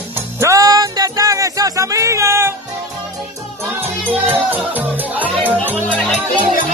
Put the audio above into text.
¿Dónde están esos amigos?